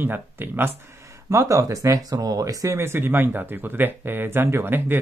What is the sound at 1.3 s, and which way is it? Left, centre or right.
Speech, right.